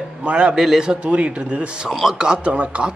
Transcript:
மழை அப்படியே லேசாக தூறிக்கிட்டு இருந்தது. செம காற்று. ஆனால் காற்று.